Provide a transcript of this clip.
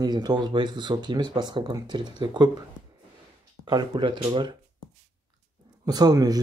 Негізінен 9% высокий емес, басқа банктерде де көп калькулятор бар. Мысалы, мен.